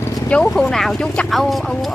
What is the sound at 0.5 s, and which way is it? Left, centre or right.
Speech, centre.